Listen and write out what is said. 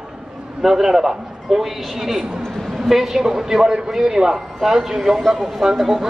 なぜならば OECD 先進国って言われる国々は34カ国3カ国。